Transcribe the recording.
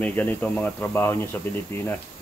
May ganito ang mga trabaho niyo sa Pilipinas.